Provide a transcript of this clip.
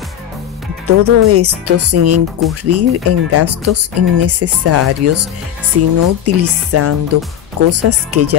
Todo esto sin incurrir en gastos innecesarios, sino utilizando cosas que ya